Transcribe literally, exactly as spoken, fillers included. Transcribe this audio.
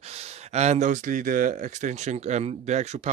And obviously the extension, um, the actual power.